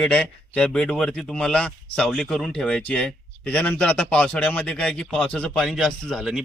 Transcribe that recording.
Bed आहे, त्या बेडवरती तुम्हाला सावली करून ठेवायची आहे. त्याच्यानंतर आता पावसाळ्यामध्ये काय की पावसाचं पाणी जास्त झालं नाही.